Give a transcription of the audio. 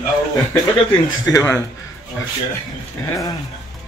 Look at things stay, man. Okay. Yeah.